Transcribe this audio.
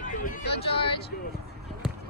Go, George.